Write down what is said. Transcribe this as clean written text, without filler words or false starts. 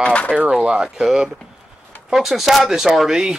Aerolite Cub. Folks, inside this RV,